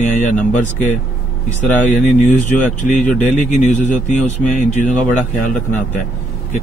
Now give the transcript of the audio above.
हैं या नंबर्स के, इस तरह यानी न्यूज़ जो एक्चुअली जो डेली की न्यूज़ होती हैं उसमें इन चीज़ों का बड़ा ख्याल रखना होता है कि।